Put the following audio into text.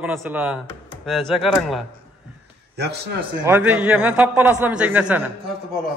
Obunachilar. Vaja qaranglar. Yaxshi narsa. Oybek akamdan topib olasizlar bunchalik narsani. Tortib oladi.